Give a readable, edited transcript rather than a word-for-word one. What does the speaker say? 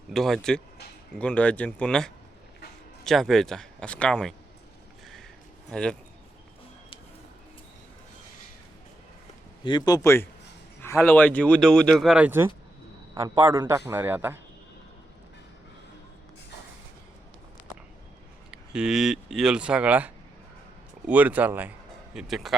धुवायचे, गुंडवायचे आणि पुन्हा चहा प्यायचा, असं काम आहे ह्याच्यात. ही पपई हलवायची, उद उद करायचं आणि पाडून टाकणार आहे आता. ही येल सगळा वर चाललाय इथे. का?